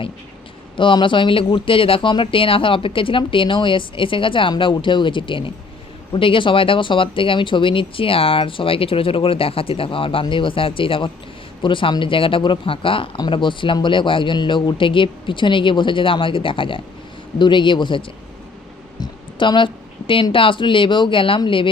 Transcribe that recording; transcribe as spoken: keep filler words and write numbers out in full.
তো আমরা সবাই মিলে ঘুরতে যাই। দেখো আমরা ট্রেন আসার অপেক্ষায় ছিলাম, ট্রেনও এসে গেছে, আর আমরা উঠেও গেছি ট্রেনে। উঠে গিয়ে সবাই দেখো সবার থেকে আমি ছবি নিচ্ছি আর সবাইকে ছোটো ছোটো করে দেখাচ্ছি। দেখো আমার বান্ধবী বসে আছে, এই দেখো পুরো সামনের জায়গাটা পুরো ফাঁকা, আমরা বসছিলাম বলে কয়েকজন লোক উঠে গিয়ে পিছনে গিয়ে বসেছে, যাতে আমাদেরকে দেখা যায়, দূরে গিয়ে বসেছে। তো আমরা ট্রেনটা আসলে লেবেও গেলাম, লেবে।